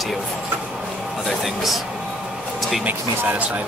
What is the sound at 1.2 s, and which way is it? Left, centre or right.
Speech, centre.